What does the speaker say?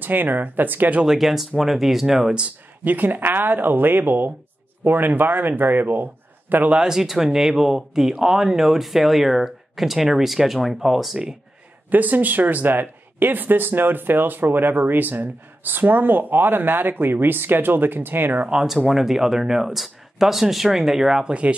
Container that's scheduled against one of these nodes, you can add a label or an environment variable that allows you to enable the on-node failure container rescheduling policy. This ensures that if this node fails for whatever reason, Swarm will automatically reschedule the container onto one of the other nodes, thus ensuring that your application